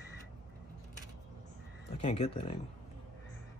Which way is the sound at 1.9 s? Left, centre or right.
Centre.